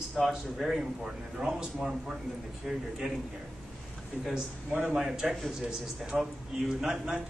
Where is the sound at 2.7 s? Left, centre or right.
Centre.